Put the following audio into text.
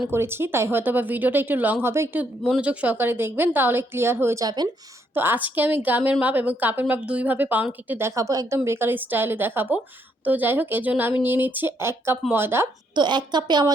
করেছি, তাই হয়তো বা ভিডিওটা একটু লং হবে, একটু মনোযোগ সহকারে দেখবেন, তাহলে ক্লিয়ার হয়ে যাবেন। তো আজকে আমি গ্রামের মাপ এবং কাপের মাপ দুইভাবে পাউন্ড কেকটি দেখাবো, একদম বেকারি স্টাইলে দেখাবো। তো যাই হোক, এর জন্য আমি নিয়ে নিচ্ছি 1 কাপ ময়দা। তো 1 কাপে আমার